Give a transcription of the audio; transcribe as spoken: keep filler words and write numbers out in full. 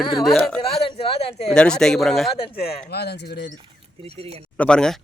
எடுத்துட்டு வந்து தனுஷ் தேய்க்க போகிறாங்க. வாதான்ஸ் கிடையாது. பாருங்க.